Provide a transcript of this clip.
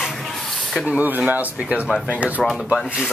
Couldn't move the mouse because my fingers were on the buttons.